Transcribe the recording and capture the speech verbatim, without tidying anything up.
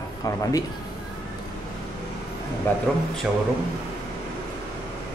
Kamar mandi, bathroom, shower room.